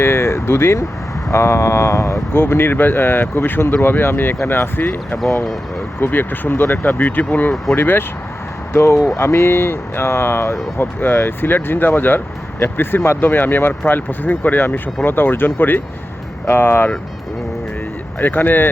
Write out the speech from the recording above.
দুদিন খুবই সুন্দরভাবে আমি এখানে আছি এবং খুবই একটা সুন্দর একটা বিউটিফুল পরিবেশ। তো আমি সিলেট জিন্দাবাজার এফটিসির মাধ্যমে আমি আমার ফাইল প্রসেসিং করে আমি সফলতা অর্জন করি। আর এখানে।